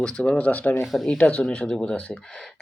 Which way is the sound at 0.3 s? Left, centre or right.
Left.